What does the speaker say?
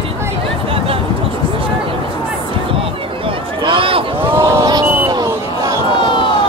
She's off.